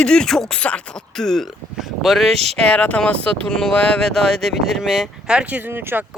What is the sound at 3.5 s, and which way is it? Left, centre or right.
Speech, centre.